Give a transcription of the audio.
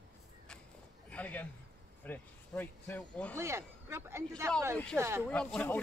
And again. Ready? 3, 2, 1. Leah, grab end of that rope there.